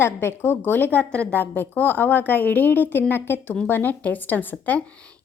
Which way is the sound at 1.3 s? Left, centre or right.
Left.